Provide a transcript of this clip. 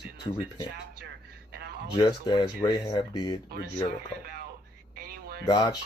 to repent, just as Rahab did with Jericho. God